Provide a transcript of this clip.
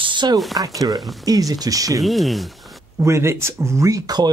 So accurate and easy to shoot with its recoil.